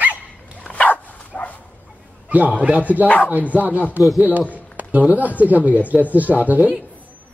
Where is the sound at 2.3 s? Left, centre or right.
Right.